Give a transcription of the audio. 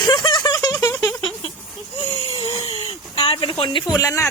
อาร์ตเป็นคนที่พูดแล้วหน้า